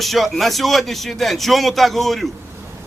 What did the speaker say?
Що на сьогоднішній день, чому так говорю?